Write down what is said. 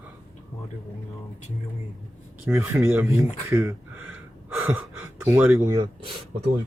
동아리 공연 김용희. 김용미야 밍크. 동아리 공연 어떤 거지?